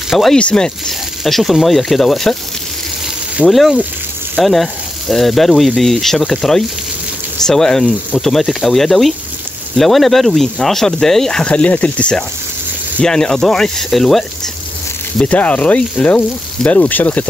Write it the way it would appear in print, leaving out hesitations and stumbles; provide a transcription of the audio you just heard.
أو اي سماد. أشوف المية كده واقفة، ولو أنا بروي بشبكة ري سواء اوتوماتيك أو يدوي، لو أنا بروي 10 دقايق هخليها تلت ساعة، يعني اضاعف الوقت بتاع الري لو بروي بشبكة.